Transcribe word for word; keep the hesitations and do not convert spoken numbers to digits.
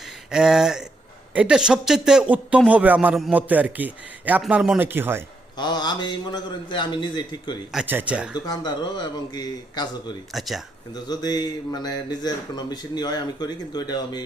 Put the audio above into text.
আহ, এটা সবচেয়ে উত্তম হবে আমার মতে আর কি। আপনার মনে কি হয়? হ্যাঁ, আমি মনে করেন যে আমি নিজেই ঠিক করি। আচ্ছা আচ্ছা। দোকানদারও এবং কি কাজও করি। আচ্ছা। কিন্তু যদি মানে নিজের কোনো মেশিন নিয়ে হয় আমি করি, কিন্তু ওইটা আমি।